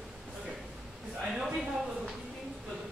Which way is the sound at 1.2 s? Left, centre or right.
Centre.